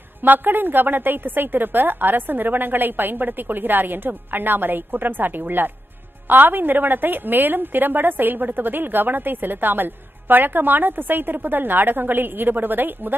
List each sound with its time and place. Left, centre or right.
0.2 s a woman's voice: right